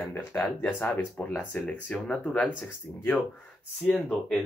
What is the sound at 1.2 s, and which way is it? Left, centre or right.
Speech, centre.